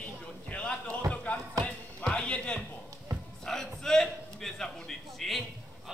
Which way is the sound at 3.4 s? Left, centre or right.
Centre.